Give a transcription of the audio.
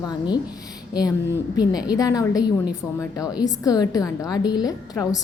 വാങ്ങി. പിന്നെ ഇതാണ് അവളുടെ യൂണിഫോം കേട്ടോ. ഈ സ്കേർട്ട് കണ്ടോ, അടിയിൽ ട്രൗസർ.